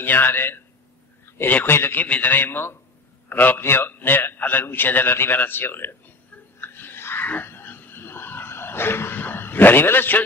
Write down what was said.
Ed è quello che vedremo proprio alla luce della rivelazione. La rivelazione.